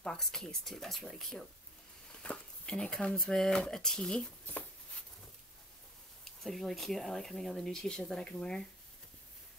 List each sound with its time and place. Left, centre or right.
0.0 s speech: centre
2.2 s speech: left
2.7 s speech: centre
6.2 s speech: centre; by 8.5 s left